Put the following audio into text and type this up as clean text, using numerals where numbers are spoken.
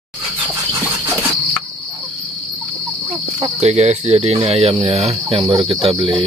Oke guys, jadi ini ayamnya yang baru kita beli.